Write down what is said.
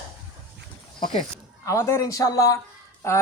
ওকে, আমাদের ইনশাল্লাহ।